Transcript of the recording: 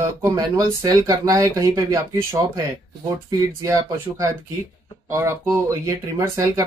को manual cell करना है, कहीं पे भी आपकी शॉप है गोट फीड्स या पशु खाद की और आपको ये ट्रिमर सेल करना।